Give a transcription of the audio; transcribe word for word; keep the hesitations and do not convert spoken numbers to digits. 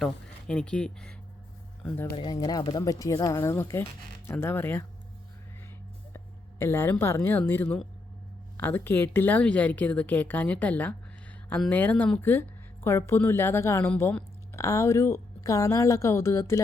എനിക്ക് എന്താ പറയുക, ഇങ്ങനെ അബദ്ധം പറ്റിയതാണെന്നൊക്കെ എന്താ പറയുക എല്ലാവരും പറഞ്ഞു തന്നിരുന്നു. അത് കേട്ടില്ല എന്ന് വിചാരിക്കരുത്, കേൾക്കാഞ്ഞിട്ടല്ല. അന്നേരം നമുക്ക് കുഴപ്പമൊന്നുമില്ലാതെ കാണുമ്പം ആ ഒരു കാണാനുള്ള കൗതുകത്തിൽ.